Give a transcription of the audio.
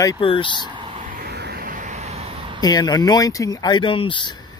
Diapers and anointing items.